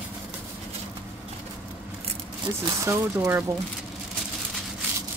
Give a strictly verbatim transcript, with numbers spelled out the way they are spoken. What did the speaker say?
This is so adorable.